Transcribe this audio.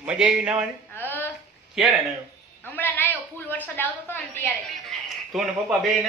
મજા આવી નાવાની? હા. ક્યારે નાયો? હમણાં નાયો, ફૂલ વરસાદ આવતો હતો ને ત્યારે. તું ને પપ્પા બે.